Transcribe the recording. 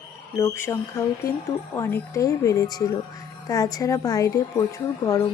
লোক সংখ্যাও কিন্তু অনেকটাই বেড়েছিল। তাছাড়া বাইরে প্রচুর গরম।